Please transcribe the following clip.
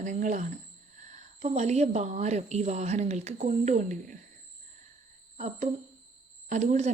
വാഹനങ്ങളാണ്. അപ്പം വലിയ ഭാരം ഈ വാഹനങ്ങൾക്ക് കൊണ്ടുപോകേണ്ടി വരും. അപ്പം അതുകൊണ്ട് തന്നെ.